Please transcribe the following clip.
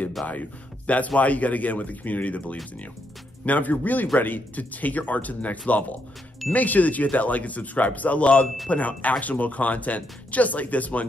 By you. That's why you got to get in with the community that believes in you. Now, if you're really ready to take your art to the next level, make sure that you hit that like and subscribe, because I love putting out actionable content just like this one.